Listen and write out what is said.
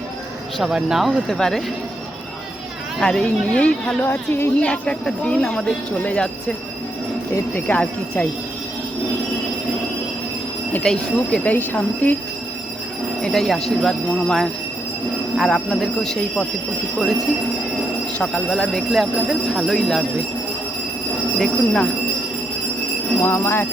সবার নাও হতে পারে। আর এই নিয়েই ভালো আছি, এই নিয়ে একটা একটা দিন আমাদের চলে যাচ্ছে, এর থেকে আর কি চাই? এটাই সুখ, এটাই শান্তি, এটাই আশীর্বাদ মহামায়ার। আর আপনাদেরকেও সেই পথের পথিক করেছি। সকালবেলা দেখলে আপনাদের ভালোই লাগবে। দেখুন না, মহামায়া।